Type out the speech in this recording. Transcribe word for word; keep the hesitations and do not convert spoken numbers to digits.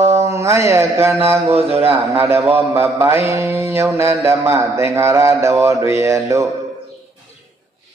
ငါရဲ့ခန္ဓာကိုယ်ဆိုတာငါတဘောမပိုင်ယုံနာဓမ္မသင်္ခါရတဘောတွေရဲ့လို့။